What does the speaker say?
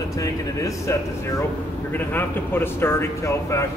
The tank and it is set to zero, you're going to have to put a starting Calfac